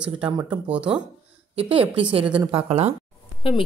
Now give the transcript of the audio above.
வச்சுக்கிட்டால் மட்டும் போதும். இப்போ எப்படி செய்கிறதுன்னு பார்க்கலாம். இப்போ